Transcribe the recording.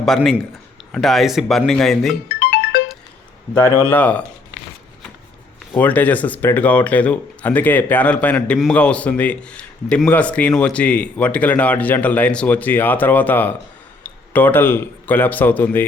Burning అంటే IC burning అయింది, దానివల్ల వోల్టేజెస్ స్ప్రెడ్ కావట్లేదు. అందుకే ప్యానల్ పైన డిమ్గా వస్తుంది, డిమ్గా స్క్రీన్ వచ్చి vertical and horizontal lines వచ్చి ఆ తర్వాత టోటల్ కొలాప్స్ అవుతుంది.